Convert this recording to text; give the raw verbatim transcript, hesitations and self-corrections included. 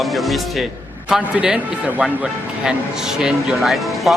Your mistake. Confidence is the one word can change your life.